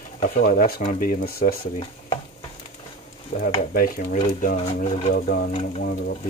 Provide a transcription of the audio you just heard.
I feel like that's going to be a necessity to have that bacon really done, really well done. You don't want it to be